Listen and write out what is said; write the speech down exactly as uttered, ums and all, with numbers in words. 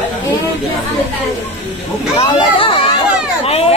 அவ்வளவுதான்.